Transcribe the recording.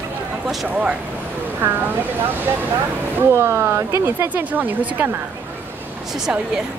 韩国首尔。好，我跟你再见之后，你会去干嘛？吃宵夜。